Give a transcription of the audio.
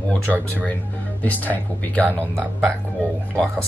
Wardrobes are in. This tank will be going on that back wall, like I